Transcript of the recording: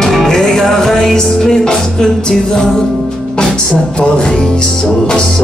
Jeg har reist litt rundt i verden, sett Paris og.